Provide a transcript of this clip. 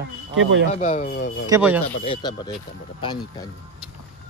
के भयो? के भयो? यताबाट, यताबाट, यताबाट, पानी, पानी।